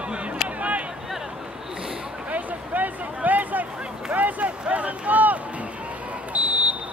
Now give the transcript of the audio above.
Basic, basic, basic, basic, basic.